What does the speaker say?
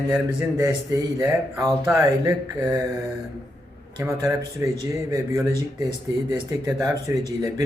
Lerimizin desteğiyle 6 aylık kemoterapi süreci ve biyolojik desteği, destek tedavi süreciyle.